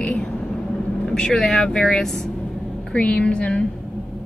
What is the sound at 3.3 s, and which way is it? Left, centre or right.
Speech, left.